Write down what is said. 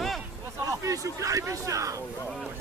Misiu, graj misia!